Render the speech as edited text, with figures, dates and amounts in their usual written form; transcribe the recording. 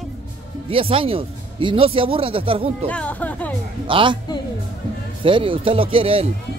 10 años. Y no se aburren de estar juntos. No. ¿Ah? ¿En serio? ¿Usted lo quiere a él?